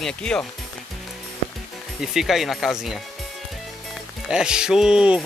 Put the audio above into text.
Aqui, ó. E fica aí na casinha. É chuva.